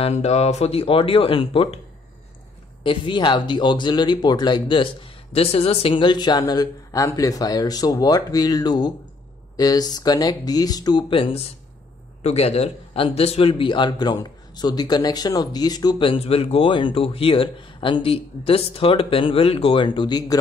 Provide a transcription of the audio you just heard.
And for the audio input, if we have the auxiliary port like this, this is a single channel amplifier. So what we'll do is connect these two pins together, and this will be our ground. So the connection of these two pins will go into here, and this third pin will go into the ground.